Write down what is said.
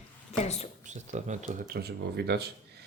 I teraz tu. Przestawmy trochę, żeby było widać.